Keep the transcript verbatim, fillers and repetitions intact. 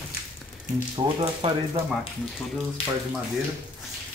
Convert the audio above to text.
Em toda a parede da máquina, todas as partes de madeira.